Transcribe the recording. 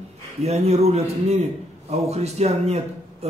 И они рулят в мире, а у христиан нет.